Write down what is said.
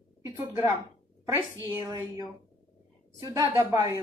500 грамм, просеяла ее. Сюда добавила.